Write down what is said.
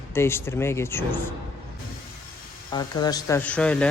Değiştirmeye geçiyoruz. Arkadaşlar şöyle.